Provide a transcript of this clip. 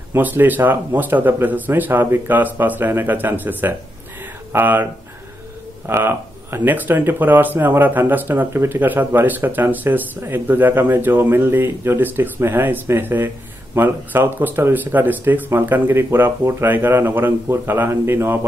Mostly most of the places में स्वाभाविक का आसपास रहने का चांसेस है। और नेक्स्ट 24 आवर्स में हमारा थंडरस्टॉर्म एक्टिविटी के साथ बारिश का चांसेस एक दो जगह में जो मेनली जो डिस्ट्रिक्ट्स में है, इसमें से साउथ कोस्टल उड़ीसा का डिस्ट्रिक्ट्स मलकानगिरी, कोरापुट, रायगढ़, नवरंगपुर, कालाहांडी, नवापाड़ा।